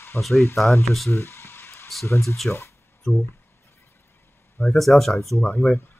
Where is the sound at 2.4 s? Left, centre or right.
Left.